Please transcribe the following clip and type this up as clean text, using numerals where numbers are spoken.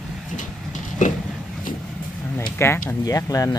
Cái này cát anh vác lên nè.